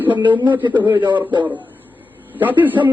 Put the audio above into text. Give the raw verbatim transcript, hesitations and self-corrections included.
সামনে উন্মোচিত হয়ে যাওয়ার পর জাতির সামনে।